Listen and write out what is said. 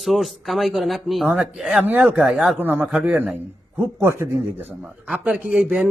Source কামাই করেন আপনি? আমি এলকাই, আর কোনো আমার খাটুয়া নাই, খুব কষ্টে দিন যেতেছে আমার। আপনার কি এই ব্যান?